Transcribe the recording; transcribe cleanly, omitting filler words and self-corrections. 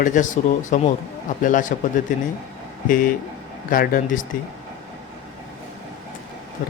समोर आपल्याला अशा पद्धतीने हे गार्डन दिसते. तर.